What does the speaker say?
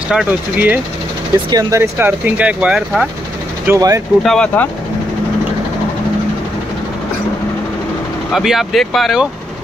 Start हो चुकी है। इसके अंदर इसका अर्थिंग का एक वायर था, जो वायर टूटा हुआ था। अभी आप देख पा रहे हो।